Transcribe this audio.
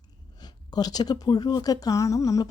കുറച്ചൊക്കെ പുഴുവൊക്കെ കാണും. നമ്മൾ.